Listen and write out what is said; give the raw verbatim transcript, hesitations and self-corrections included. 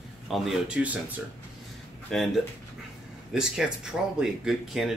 on the O two sensor. And this cat's probably a good candidate.